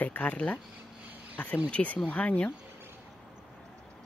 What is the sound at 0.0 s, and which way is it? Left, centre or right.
Speech, left.